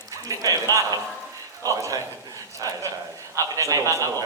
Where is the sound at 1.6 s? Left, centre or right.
Right.